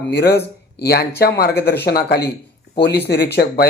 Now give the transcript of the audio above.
मिरज यांच्या मार्गदर्शनाखाली पोलीस निरीक्षक.